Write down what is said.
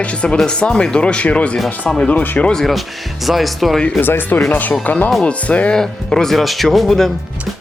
Це буде самий дорожчий розіграш. Самий дорожчий розіграш за історію нашого каналу. Це розіграш чого буде?